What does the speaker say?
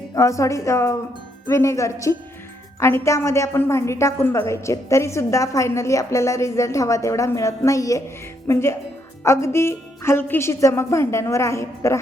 Sorry, विनेगरची, आणि त्यामध्ये आपण भांडी टाकून बघायची. तरीसुद्धा फायनली आपल्याला रिझल्ट हवा तेवढा मिळत नाही आहे, म्हणजे अगदी हलकीशी चमक भांड्यांवर आहे. तर.